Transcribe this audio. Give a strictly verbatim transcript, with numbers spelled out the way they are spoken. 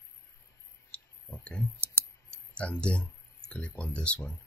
Okay, and then click on this one.